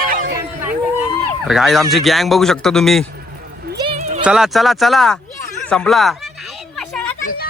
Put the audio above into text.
तर काय, आमची गँग बघू शकता तुम्ही. चला चला चला, संपला.